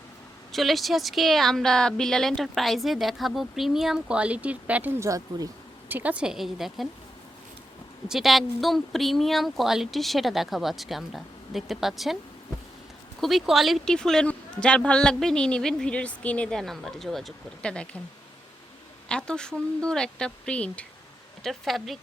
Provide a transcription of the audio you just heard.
চলে এসেছি আজকে আমরা বিল্লাল এন্টারপ্রাইজে, দেখাবো প্রিমিয়াম কোয়ালিটির প্যাটেল জয়পুরি। ঠিক আছে, এই যে দেখেন, যেটা একদম প্রিমিয়াম কোয়ালিটির সেটা দেখাবো আজকে আমরা। দেখতে পাচ্ছেন খুবই কোয়ালিটি ফুলের, যার ভালো লাগবে নিয়ে নেবেন ভিডিওর স্ক্রিনে দেওয়া নাম্বারে যোগাযোগ করে। এটা দেখেন এত সুন্দর একটা প্রিন্ট, এটার ফ্যাব্রিক।